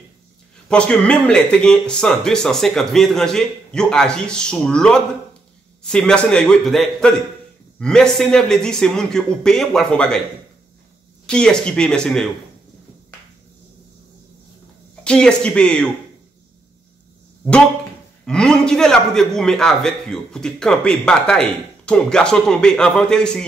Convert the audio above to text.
Paske menm lè te gen 100, 200, 50, 20 etranje, yo aji sou lòd, se mèsenè yo ye. Dayè, tande, mèsenè vle di se moun ke ou peye pou al fè yon bagay. Kiyès ki peye mèsenè yo? Kiyès ki peye yo? Donk, moun ki te la pou te goumen avèk yo, pou te kanpe, batay, gason tonbe, anvan yo te resi.